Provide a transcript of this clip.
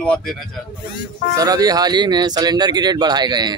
धन्यवाद देना चाहता हूँ। सर, अभी हाल ही में सिलेंडर के रेट बढ़ाए गए हैं।